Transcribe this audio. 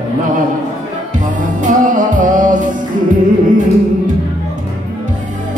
가슴.